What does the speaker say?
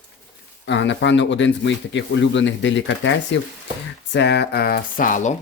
Напевно, один з моїх таких улюблених делікатесів — це сало.